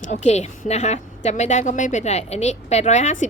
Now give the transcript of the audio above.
โอเคนะคะจะไม่ได้ก็ไม่เป็นไร อันนี้ 850